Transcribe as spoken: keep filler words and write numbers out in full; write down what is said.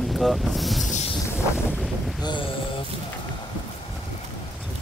그러니까.